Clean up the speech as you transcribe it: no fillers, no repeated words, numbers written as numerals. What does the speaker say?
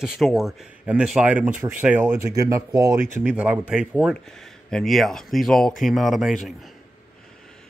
The store and this item was for sale, it's a good enough quality to me that I would pay for it. And yeah, these all came out amazing.